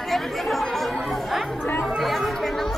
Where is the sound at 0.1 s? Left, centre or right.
Centre.